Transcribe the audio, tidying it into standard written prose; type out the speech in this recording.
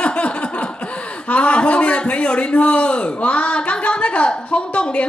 好，后面的朋友您好。哇，刚刚那个轰动联。